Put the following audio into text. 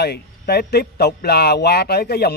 Tới tiếp tục là qua tới cái dòng.